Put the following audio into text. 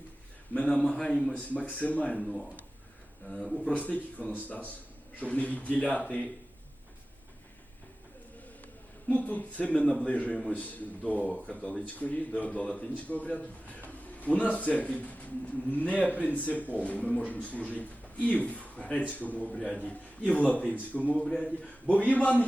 Ми намагаємось максимально упростити іконостас, щоб не відділяти. Ну, тут це ми наближуємось до католицької, до латинського обряду. У нас в церкві не принципово ми можемо служити і в грецькому обряді, і в латинському обряді, бо в Євангелії.